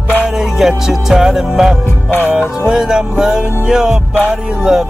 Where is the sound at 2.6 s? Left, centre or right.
Centre.